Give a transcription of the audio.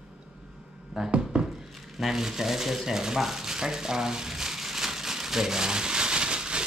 Đây, nay mình sẽ chia sẻ với các bạn cách để.